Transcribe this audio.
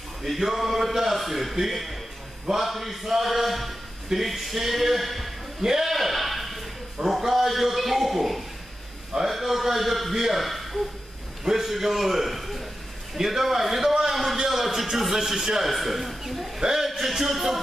Идем и вытаскиваем. 3, 2, 3 шага. 3, 4. Нет! Рука идет к уху, а эта рука идет вверх, выше головы. Не давай, не давай ему делать, чуть-чуть защищайся. Эй, чуть-чуть.